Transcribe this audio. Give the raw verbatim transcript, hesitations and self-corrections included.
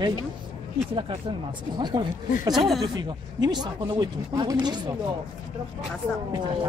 Metti la carta nel mazzo. Facciamola più figo. Dimmi stop quando vuoi tu. Quando vuoi dici stop. Basta. Metti la carta.